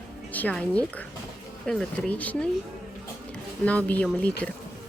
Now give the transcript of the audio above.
Чайник електричний на об'єм літр.